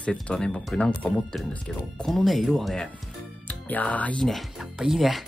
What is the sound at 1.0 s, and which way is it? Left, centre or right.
Speech, left.